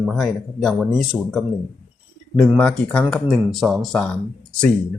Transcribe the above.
มาให้นะครับ อย่างวันนี้0กับ1 1มากี่ครั้งครับ1 2 3 4นะ